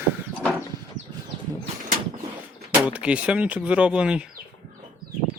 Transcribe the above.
Ось такий сьомничок зроблений.